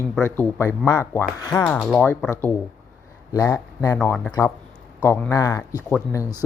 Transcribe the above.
งประตูไปมากกว่า 500 ประตู และแน่นอนนะครับ กองหน้าอีกคนหนึ่ง